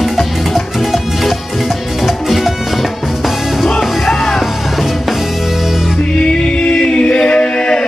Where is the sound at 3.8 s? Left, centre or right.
Centre.